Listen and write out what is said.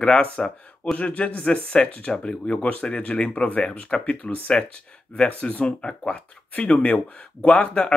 Graça. Hoje é dia 17 de abril e eu gostaria de ler em Provérbios, capítulo 7, versos 1 a 4. Filho meu, guarda